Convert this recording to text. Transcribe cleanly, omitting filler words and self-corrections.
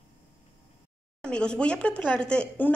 Amigos, voy a prepararte una